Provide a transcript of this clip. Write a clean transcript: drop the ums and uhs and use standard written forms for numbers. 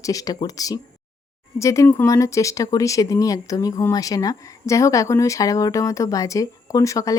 চেষ্টা করছি। যেদিন ঘুমানোর চেষ্টা করি সেদিনই একদমই ঘুম আসে না। যাই হোক, এখন ওই 12:30 মতো বাজে। কোন সকালে।